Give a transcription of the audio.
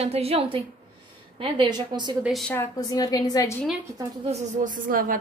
Janta de ontem, né? Daí eu já consigo deixar a cozinha organizadinha, aqui estão todas as louças lavadas.